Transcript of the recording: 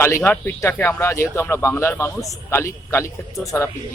কালীঘাট পীঠটাকে আমরা, যেহেতু আমরা বাংলার মানুষ, কালীক্ষেত্র সারা।